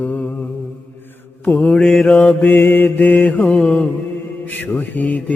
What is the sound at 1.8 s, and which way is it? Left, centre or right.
Mantra, centre.